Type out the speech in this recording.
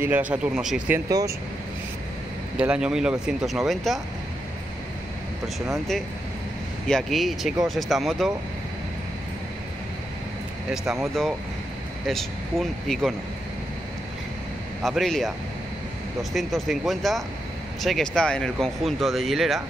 Gilera Saturno 600 del año 1990. Impresionante. Y aquí, chicos, esta moto es un icono. Aprilia 250. Sé que está en el conjunto de Gilera.